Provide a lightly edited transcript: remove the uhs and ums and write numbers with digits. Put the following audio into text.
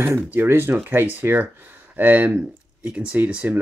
The original case here, you can see the